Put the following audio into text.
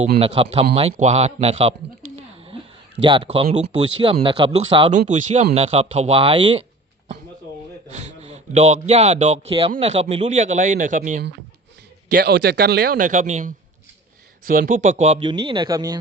มนะครับทำไม้กวาดนะครับ ญาติของหลวงปู่เชื่อมนะครับ ลูกสาวหลวงปู่เชื่อมนะครับ ถวาย ดอกหญ้าดอกแขมนะครับ ไม่รู้เรียกอะไรนะครับนี่ แกะออกจากกันแล้วนะครับนี่ ส่วนผู้ประกอบอยู่นี่นะครับนี่